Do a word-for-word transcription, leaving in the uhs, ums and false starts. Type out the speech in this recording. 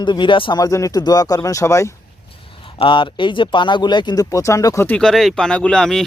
বন্ধু মিরাজ, আমার জন্য একটু দোয়া করবেন সবাই। আর এই যে পানাগুলো কিন্তু প্রচণ্ড ক্ষতি করে, এই পানাগুলো আমি।